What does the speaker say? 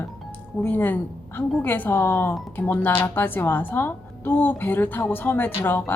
우리는 한국에서 이렇게 먼 나라까지 와서 또 배를 타고 섬에 들어가.